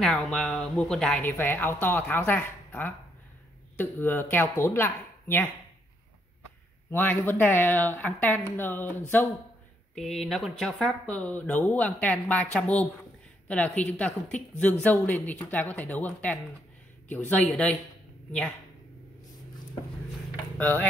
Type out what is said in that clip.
Nào mà mua con đài này về auto tháo ra đó, tự keo cốn lại nha. Ngoài cái vấn đề anten dâu thì nó còn cho phép đấu anten 300 ôm, tức là khi chúng ta không thích dương dâu lên thì chúng ta có thể đấu anten kiểu dây ở đây nha.